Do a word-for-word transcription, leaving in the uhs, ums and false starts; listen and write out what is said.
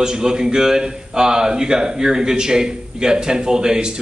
You're looking good. Uh, you got, you're in good shape. You got ten full days to.